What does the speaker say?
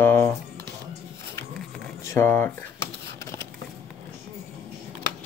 Chalk.